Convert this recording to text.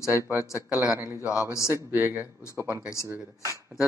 ऊंचाई पर चक्कर लगाने के लिए जो आवश्यक वेग है उसको अपन कैसे वेग कहते हैं। अर्थात।